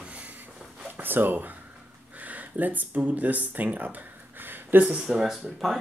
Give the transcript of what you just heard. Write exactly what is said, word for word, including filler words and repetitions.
So let's boot this thing up. This is the Raspberry Pi.